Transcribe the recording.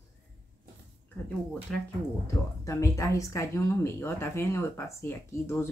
Cadê o outro? Aqui o outro, ó. Também tá riscadinho no meio, ó. Tá vendo? Eu passei aqui 12.